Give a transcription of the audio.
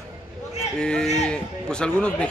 Pues algunos